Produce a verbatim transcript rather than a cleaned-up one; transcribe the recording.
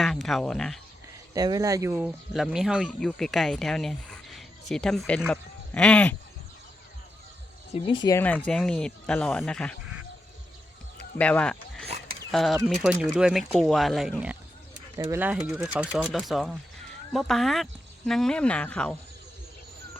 านเขานะ แต่เวลาอยู่แล้วมีเฮาอยู่ไกลๆแถวเนี้ย สิทำเป็นแบบแอะ สิมีเสียงนั่นเสียงนี้ตลอดนะคะ แบบว่า เอ่อมีคนอยู่ด้วยไม่กลัวอะไรอย่างเงี้ย แต่เวลาให้อยู่กับเขาสองต่อสอง บ่ปากนั่งแนมหนาเขา